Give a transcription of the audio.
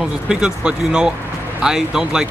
Comes with pickles, but you know I don't like